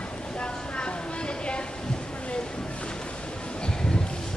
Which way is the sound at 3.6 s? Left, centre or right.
Left.